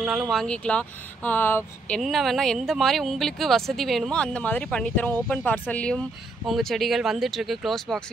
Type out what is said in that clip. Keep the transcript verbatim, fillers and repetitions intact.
வாங்கிக்கலாம். என்ன வேணால் எந்த மாதிரி உங்களுக்கு வசதி வேணுமோ அந்த மாதிரி பண்ணித்தரோம். ஓப்பன் பார்சல்லையும் உங்கள் செடிகள் வந்துட்டுருக்கு, க்ளோஸ் பாக்ஸ்.